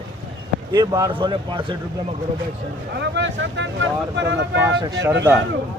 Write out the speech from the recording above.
એ 1265 રૂપિયામાં કરો ભાઈ. 1265 સરદાર.